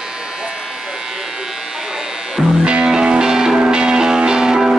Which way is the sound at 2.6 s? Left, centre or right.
Right.